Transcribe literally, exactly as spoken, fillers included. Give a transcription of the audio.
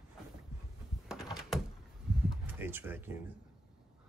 H V A C unit.